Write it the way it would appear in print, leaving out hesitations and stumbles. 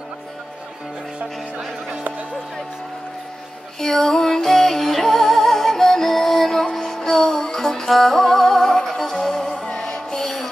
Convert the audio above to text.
呼んでいる胸のどこか奥で。